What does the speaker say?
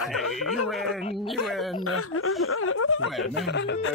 You win. You win. You win.